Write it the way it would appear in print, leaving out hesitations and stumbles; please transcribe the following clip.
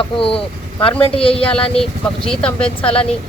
మాకు పర్మనెంట్ చేయాలని, మాకు జీతం పెంచాలని.